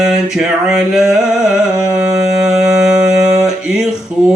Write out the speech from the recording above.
على.